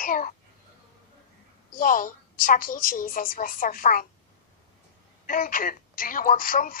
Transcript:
Yay, Chuck E. Cheese's was so fun. Hey kid, do you want some?